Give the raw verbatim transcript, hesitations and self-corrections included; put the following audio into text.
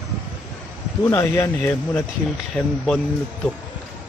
Tunah hian he hmuna thil thleng bon lutuk.